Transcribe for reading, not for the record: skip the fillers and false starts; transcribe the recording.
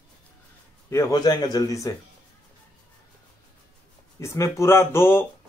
ये हो जाएगा जल्दी से। इसमें पूरा दो।